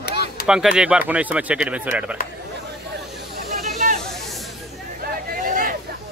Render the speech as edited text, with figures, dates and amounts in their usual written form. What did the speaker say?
पंकज एक बार पुनः इस समय 6 के डिफेंस रेड पर।